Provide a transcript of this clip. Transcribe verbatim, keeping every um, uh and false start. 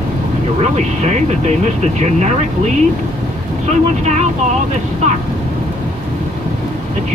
Can you really say that they missed a generic lead? So he wants to outlaw all this stuff. The